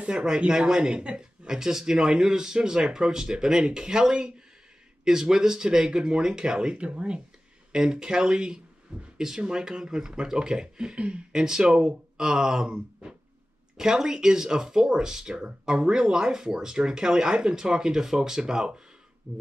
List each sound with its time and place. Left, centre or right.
0.0 s speech: right
6.8 s speech: right
7.7 s speech: centre
11.0 s speech: right
11.3 s speech: centre
19.3 s speech: right